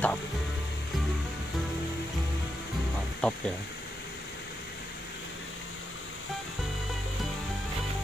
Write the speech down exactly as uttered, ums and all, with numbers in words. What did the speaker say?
Mantap. Mantap ya.